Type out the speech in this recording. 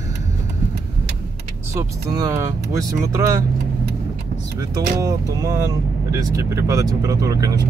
Собственно, 8 утра, светло, туман, резкие перепады температуры, конечно.